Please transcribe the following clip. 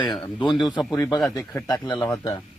2 दिवसापूर्वी बघा ते खत टाकलेला होता.